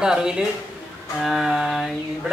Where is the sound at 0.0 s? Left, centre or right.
Centre.